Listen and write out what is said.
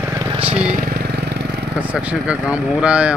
अच्छी कंस्ट्रक्शन का काम हो रहा है।